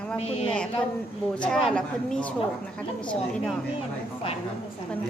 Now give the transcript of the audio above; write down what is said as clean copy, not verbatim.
ว่าคุณแม่เพิ่นบูชาแล้วเพิ่นมีโชคนะคะท่านผู้ชมพี่น้อง แม่หนูฝัน เพิ่น